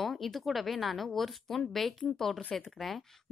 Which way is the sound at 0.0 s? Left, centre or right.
Centre.